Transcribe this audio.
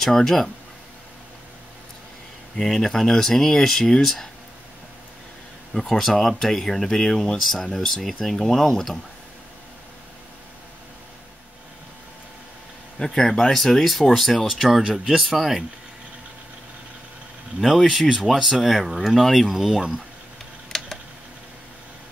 Charge up. And if I notice any issues, of course I'll update here in the video once I notice anything going on with them. Okay, everybody, so these four cells charge up just fine. No issues whatsoever. They're not even warm.